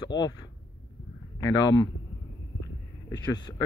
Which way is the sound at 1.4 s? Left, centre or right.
Centre.